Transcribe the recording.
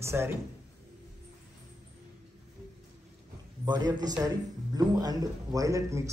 Saree. Body of the saree blue and violet mix.